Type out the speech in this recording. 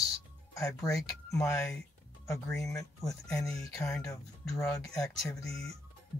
I break my agreement with any kind of drug activity.